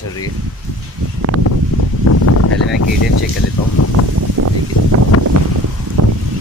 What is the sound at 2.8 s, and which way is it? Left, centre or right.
Speech, left.